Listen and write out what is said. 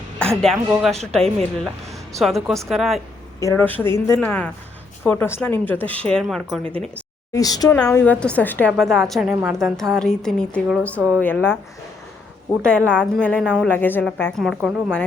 ಡ್ಯಾಮ್ಗೆ ಹೋಗೋಷ್ಟು time ಇರಲಿಲ್ಲ. So ಅದಕ್ಕೋಸ್ಕರ 2 ವರ್ಷದ ಹಿಂದಿನ ಫೋಟೋಸ್ನ ನಿಮ್ಮ ಜೊತೆ ಶೇರ್ ಮಾಡ್ಕೊಂಡಿದ್ದೀನಿ. ಇಷ್ಟು ನಾವು ಇವತ್ತು ಷಷ್ಠಿ ಹಬ್ಬದ ಆಚರಣೆ ಮಾಡಿದಂತಹ ರೀತಿ ನೀತಿಗಳು. ಸೊ ಎಲ್ಲ ಊಟ ಎಲ್ಲ ಆದಮೇಲೆ ನಾವು ಲಗೇಜೆಲ್ಲ ಪ್ಯಾಕ್ ಮಾಡಿಕೊಂಡು ಮನೆ.